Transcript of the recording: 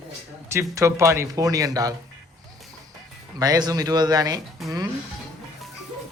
Tip டொப்பா நீ போனி என்றால் வயசும் 20 தானே. ம்.